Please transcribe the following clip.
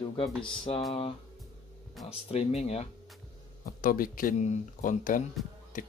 Juga bisa streaming ya, atau bikin konten.